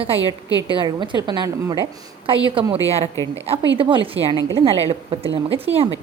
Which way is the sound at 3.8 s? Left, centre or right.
Right.